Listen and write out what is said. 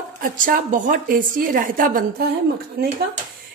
अच्छा, बहुत टेस्टी रायता बनता है मखाने का।